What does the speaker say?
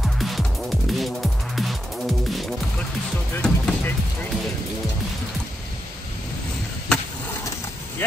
Looking so good, you can shake tree.